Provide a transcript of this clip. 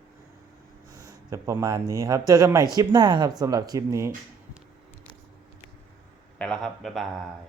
จะประมาณนี้ครับ เจอกันใหม่คลิปหน้าครับสำหรับคลิปนี้ ไปแล้วครับ บ๊ายบาย